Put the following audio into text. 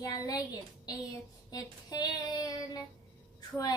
Got leggings and a tan.